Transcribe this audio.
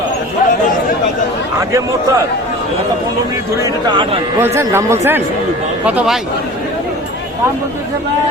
আগে motor 15 minute ধরে এটা আট। বলছেন, দাম বলছেন কত ভাই? দাম বলতেছে।